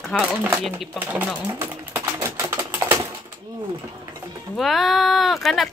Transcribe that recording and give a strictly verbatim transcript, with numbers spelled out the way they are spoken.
Kaon yung gipang una oh. Wow, kana.